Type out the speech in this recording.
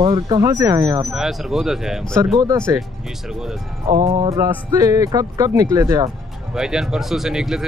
और कहाँ से आए हैं आप? मैं सरगोधा से आया हूँ। सरगोधा से? जी, सरगोधा से। और रास्ते कब कब निकले थे आप? भाईजान परसों से निकले थे।